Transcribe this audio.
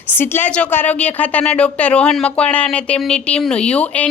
શીતલા ચોક આરોગ્ય ખાતાના ડોક્ટર રોહન મકવાણા અને તેમની ટીમનું યુએન.